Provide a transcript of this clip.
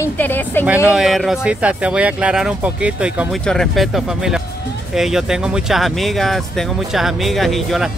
Interés en Bueno, ellos. Rosita, te voy a aclarar un poquito y con mucho respeto, familia. Yo tengo muchas amigas y yo las